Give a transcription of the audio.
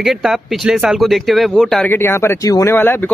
था पिछले साल को देखते हुए, वो टारगेट यहाँ पर अचीव होने वाला है।